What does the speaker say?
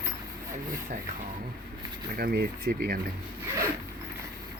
อันนี้ใส่ของ แล้วก็มีซิปอีกอันหนึ่ง